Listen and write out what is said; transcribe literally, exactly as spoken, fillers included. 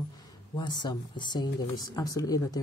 While some are saying there is absolutely nothing.